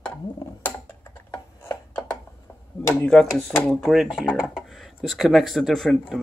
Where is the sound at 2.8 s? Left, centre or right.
Left.